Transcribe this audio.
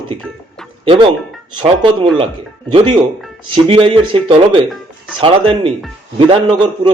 এবং শওকত মোল্লাকে। যদিও সিবিআইয়ের সেই তলবে সাড়া দেননি বিধাননগর পুর।